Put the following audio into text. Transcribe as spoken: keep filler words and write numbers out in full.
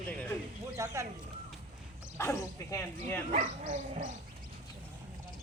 บูจักกัน พี่แคนพี่แคน